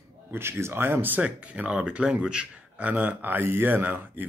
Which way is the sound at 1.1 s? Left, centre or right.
Right.